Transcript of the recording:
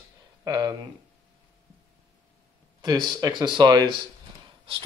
This exercise.